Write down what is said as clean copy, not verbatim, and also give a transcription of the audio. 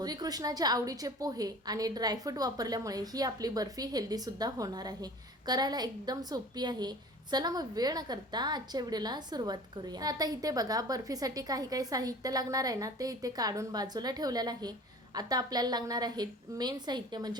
श्रीकृष्णाच्या आवडीचे पोहे आणि ड्रायफ्रूट वापरल्यामुळे ही आपली बर्फी हेल्दीसुद्धा होणार आहे. करायला एकदम सोपी आहे. चला मग वेळ न करता आजच्या व्हिडिओला सुरुवात करूया. आता इथे बघा, बर्फीसाठी काही काही साहित्य लागणार आहे ना, ते इथे काढून बाजूला ठेवलेलं आहे. आता आपल्याला लागणार आहे मेन साहित्य म्हणजे.